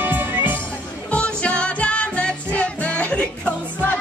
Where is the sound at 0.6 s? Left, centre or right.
Centre.